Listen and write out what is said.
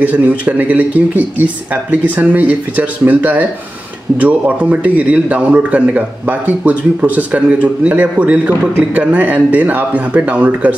Use करने के लिए, क्योंकि इस एप्लीकेशन में ये फीचर्स मिलता है जो automatic reel download करने का। बाकी कुछ भी प्रोसेस करने की जरूरत नहीं, खाली आपको रील के ऊपर क्लिक करना है एंड then आप यहाँ पे डाउनलोड कर।